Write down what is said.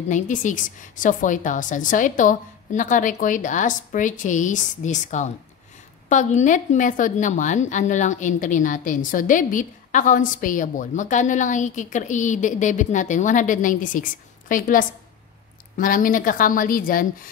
196, so 4,000. So ito, naka-record as purchase discount. Pag net method naman, ano lang entry natin? So debit, accounts payable. Magkano lang ang i-debit natin? 196. Okay, class, marami nagkakamali dyan.